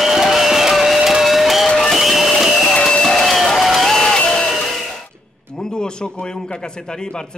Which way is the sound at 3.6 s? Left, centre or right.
Centre.